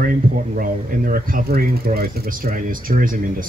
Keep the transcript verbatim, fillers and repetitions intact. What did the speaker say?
Important role in the recovery and growth of Australia's tourism industry.